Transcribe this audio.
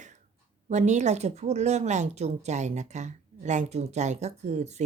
วันนี้เราจะพูดเรื่องแรงจูงใจนะคะ แรงจูงใจก็คือ